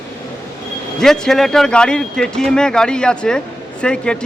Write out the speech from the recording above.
যে ছেলেটার গাড়ির কেটিএমে গাড়ি আছে, সেই কেটিএম।